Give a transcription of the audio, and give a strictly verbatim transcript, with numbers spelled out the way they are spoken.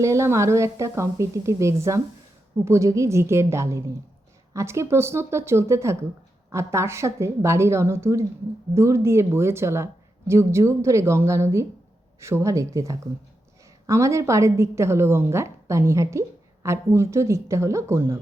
এলাম আরও একটা কম্পিটিটিভ এক্সাম উপযোগী জিকের ডালে নিয়ে। আজকে প্রশ্নোত্তর চলতে থাকুক, আর তার সাথে বাড়ির অনতুর দূর দিয়ে বয়ে চলা যুগ যুগ ধরে গঙ্গা নদীর শোভা দেখতে থাকুন। আমাদের পাড়ের দিকটা হলো গঙ্গার পানিহাটি, আর উল্টো দিকটা হলো কোন্নগর।